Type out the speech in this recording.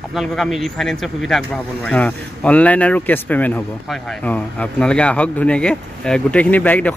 আপোনালোকক আমি ৰিফাইনেন্সৰ সুবিধা আগবঢ়াব নোৱাৰিম। অনলাইন আৰু কেছ পে'মেণ্ট হ'ব। হয়। আপোনালোকে আহক ধুনীয়াকৈ, গোটেইখিনি বাইক।